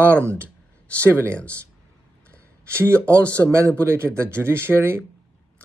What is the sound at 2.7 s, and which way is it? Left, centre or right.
Speech, right.